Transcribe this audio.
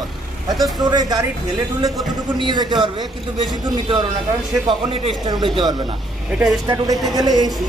হয়তো চোরে গাড়ি ঠেলে ঠুলে কতটুকু নিয়ে যেতে পারবে, কিন্তু বেশি দূর নিতে পারবে না, কারণ সে কখনোই এটা স্টার্ট উঠাইতে পারবে না। এটা স্টার্ট উঠাইতে গেলে এই